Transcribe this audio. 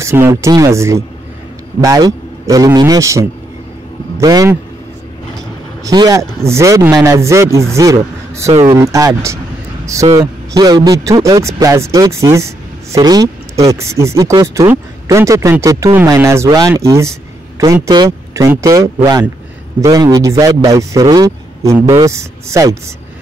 Simultaneously by elimination. Then here z minus z is 0, so we'll add. So here will be 2x plus x is 3x is equals to 2022 minus 1 is 2021. Then we divide by 3 in both sides.